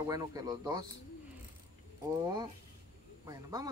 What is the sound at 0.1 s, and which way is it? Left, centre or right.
Speech, centre.